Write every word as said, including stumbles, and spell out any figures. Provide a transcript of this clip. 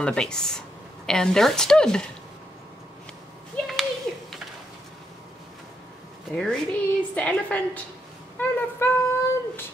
The base. And there it stood. Yay! There it is, the elephant. Elephant!